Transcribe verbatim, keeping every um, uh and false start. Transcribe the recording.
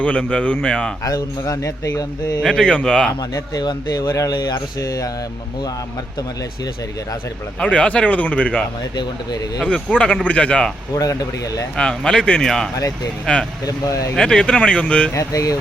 தகவல் வந்து அது உண்மையா? அது உண்மைதான். நேற்றைக்கு வந்து நேற்றைக்கு வந்தா? ஆமாம், நேற்றைக்கு வந்து ஒரு ஆள் அரசு அஹ், மு- மருத்துவமனையில் சீரியஸாக இருக்கார், ஆசாரி பழம். அப்படி ஆசாரி குளத்துக்கு கொண்டு போயிருக்கா? ஆமாம், நேற்றைக்கு கொண்டு போயிருக்கு. அதுக்கு கூட கண்டுபிடிச்சாச்சா? கூட கண்டுபிடிக்கல. ஆ, மலை தேனியா? மலை தேனி. ஆ. திரும்ப நேற்று எத்தனை மணிக்கு வந்து? நேற்றைக்கு.